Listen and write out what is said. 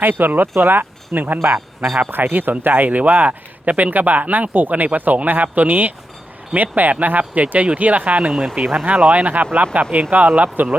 ให้ส่วนลดตัวละ 1,000 บาทนะครับ ใครที่สนใจหรือว่าจะเป็นกระบะนั่งปลูกอเนกประสงค์นะครับ ตัวนี้ เมตร8นะครับจะอยู่ที่ราคา 14,500นะครับ รับกลับเองก็รับส่วนลด